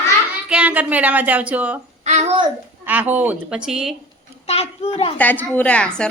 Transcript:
ક્યાં આગળ મેળામાં જાઓ છો? આહોદ. આહોદ. પછી? તાજપુરા. તાજપુરા.